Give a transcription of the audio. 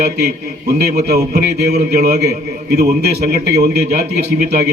ಜಾತಿ, ಒಂದೇ ಮತ, ಒಬ್ಬನೇ ದೇವರು ಅಂತ ಹೇಳುವಾಗೆ ಇದು ಒಂದೇ ಸಂಘಟನೆಗೆ, ಒಂದೇ ಜಾತಿಗೆ ಸೀಮಿತ ಆಗಿಲ್ಲ.